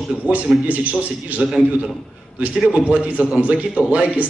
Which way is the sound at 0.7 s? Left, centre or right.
Right.